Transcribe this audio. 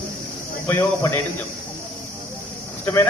ఉపయోగపడేది చెప్పు. ఇష్టమేనా?